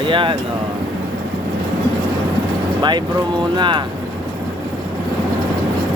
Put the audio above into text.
Ayan, oh. Vibro muna.